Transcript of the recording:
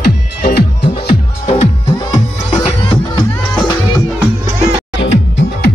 (no speech)